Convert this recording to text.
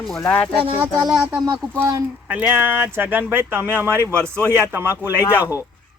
બોલાયા હતા. ના ચાલે આ તમાકુ પણ. અલ્યા છગનભાઈ, તમે અમારી વર્ષોથી આ તમાકુ લઈ જાઓ.